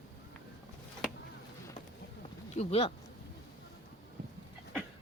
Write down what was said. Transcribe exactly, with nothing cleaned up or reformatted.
이거 뭐야?